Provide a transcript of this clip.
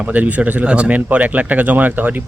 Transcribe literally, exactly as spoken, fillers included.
আমাদের বিষয়টা ছিল তখন ম্যান পাওয়ার এক লাখ টাকা জমা রাখতে হয়।